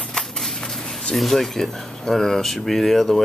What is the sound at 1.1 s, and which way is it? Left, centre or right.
Speech, centre.